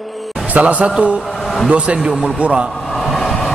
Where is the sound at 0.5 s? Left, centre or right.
Right.